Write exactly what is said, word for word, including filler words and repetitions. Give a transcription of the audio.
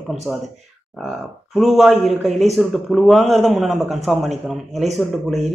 இருக்கும். ஸோ அது புழுவாக இருக்க இலை சுருட்டு புழுவாங்கிறத முன்னே நம்ம கன்ஃபார்ம் பண்ணிக்கணும். இலை சுருட்டு புழு.